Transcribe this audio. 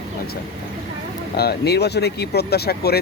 আচ্ছা, নির্বাচনে কি প্রত্যাশা করে?